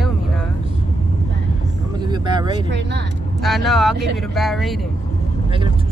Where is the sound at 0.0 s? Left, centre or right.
Centre.